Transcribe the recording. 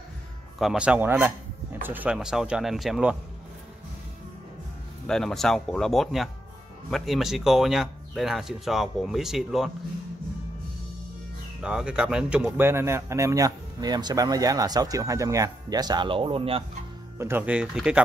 Còn mặt sau của nó đây, em sẽ xoay mặt sau cho anh em xem luôn. Đây là mặt sau của loa Bose nha, Made in Mexico nha. Đây là hàng xịn sò của Mỹ xịn luôn. Đó, cái cặp này nó chung một bên anh em nha. Nên em sẽ bán với giá là 6.200.000, giá xả lỗ luôn nha. Bình thường thì cái cặp.